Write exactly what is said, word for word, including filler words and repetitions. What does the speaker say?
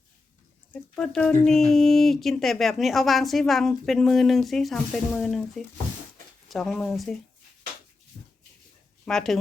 เปปเปอโรนีกินแต่แบบนี้เอาวางสิวางเป็นมือหนึ่งสิทำเป็นมือหนึ่งสิ สองมือสิ มาถึง